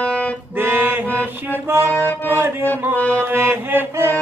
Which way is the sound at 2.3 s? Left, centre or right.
Right.